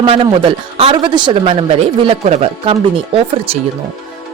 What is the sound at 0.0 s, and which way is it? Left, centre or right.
A woman's voice, centre.